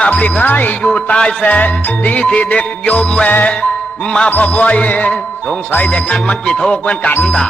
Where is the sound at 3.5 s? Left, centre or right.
Left.